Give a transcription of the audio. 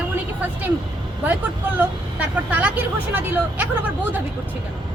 মনিকে first time boycott করলো, তারপর তালাকের ঘোষণা দিল, এখন আবার বউ দাবি করছে কেন?